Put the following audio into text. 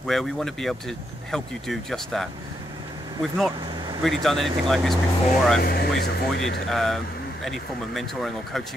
where we want to be able to help you do just that. We've not really done anything like this before. I've always avoided any form of mentoring or coaching.